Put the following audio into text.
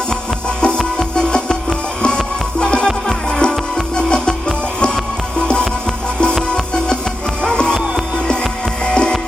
(no speech)